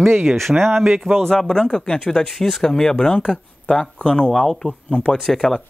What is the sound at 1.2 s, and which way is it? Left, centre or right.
Speech, centre.